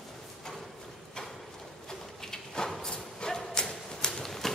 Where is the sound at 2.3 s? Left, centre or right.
Centre.